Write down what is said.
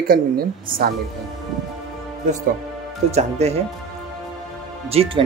Union शामिल है। दोस्तों, तो जानते हैं G20।